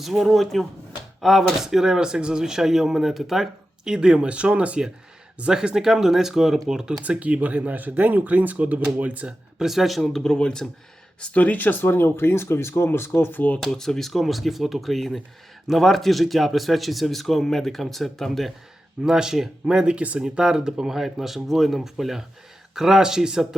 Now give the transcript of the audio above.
Зворотню, аверс і реверс, як зазвичай є у монети, так? І дивимось, що у нас є. Захисникам Донецького аеропорту, це кіборги наші, День українського добровольця, присвячено добровольцям, сторіччя створення українського військово-морського флоту, це військово-морський флот України. На варті життя присвячується військовим медикам, це там, де наші медики, санітари допомагають нашим воїнам в полях. КрАЗ 63.